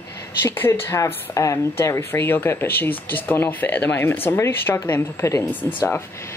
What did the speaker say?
She could have dairy-free yogurt, but she's just gone off it at the moment, so I'm really struggling for puddings and stuff.